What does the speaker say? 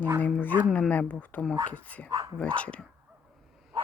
Неймовірне небо в Томаківці ввечері.